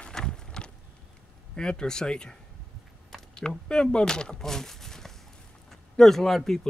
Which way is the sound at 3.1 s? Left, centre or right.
Centre.